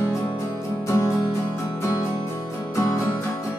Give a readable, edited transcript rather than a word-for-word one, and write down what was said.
(no speech)